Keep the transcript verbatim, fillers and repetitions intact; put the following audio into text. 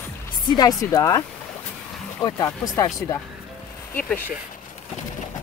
Сідай сюди. Отак, постав сюди. І пиши.